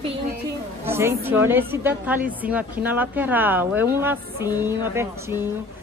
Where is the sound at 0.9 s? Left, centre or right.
Centre.